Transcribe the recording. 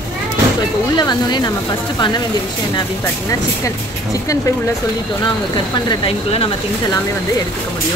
So இப்போ உள்ளே வந்தோடனே நம்ம ஃபஸ்ட்டு பண்ண வேண்டிய விஷயம் என்ன அப்படின்னு பார்த்தீங்கன்னா சிக்கன் போய் உள்ளே சொல்லிட்டோம்னா அவங்க கட் பண்ணுற டைம்குள்ளே நம்ம திங்ஸ் எல்லாமே வந்து எடுத்துக்க முடியும்.